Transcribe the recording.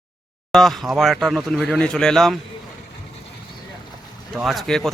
আবার একটা নতুন ভিডিও নিয়ে চলে এলাম। তো আজকে কোথায়?